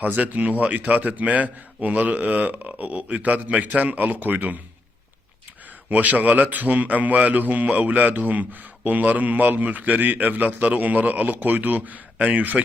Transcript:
Hazreti Nuh'a itaat etmeye, onları itaat etmekten alıkoydu. Ve şagalethum emvaluhum ve evladuhum. Onların mal mülkleri, evlatları onları alıkoydu. En.